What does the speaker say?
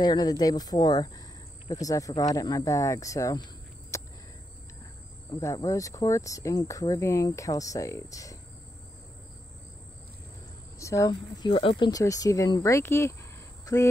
Or the day before, because I forgot it in my bag. So we got rose quartz and Caribbean calcite. So if you are open to receiving Reiki, please.